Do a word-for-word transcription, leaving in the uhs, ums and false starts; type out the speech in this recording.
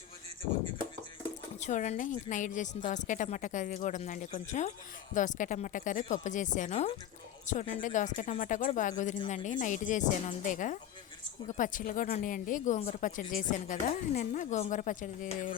చూడండి, ఇంక నైట్ చేసిన దోసకాయ టమాటా కర్రీ కూడా ఉందండి. కొంచెం దోసకాయ టమాటా కర్రీ పప్పు చేశాను. చూడండి, దోసకాయ టమాటా కూడా బాగా కుదిరిందండి. నైట్ చేశాను అంతేగా. ఇంకా పచ్చళ్ళు కూడా ఉన్నాయండి. గోంగూర పచ్చడి చేశాను కదా నిన్న, గోంగూర పచ్చడి.